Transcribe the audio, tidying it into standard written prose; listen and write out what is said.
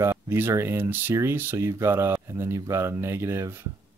These are in series, so you've got a, and then you've got a negative.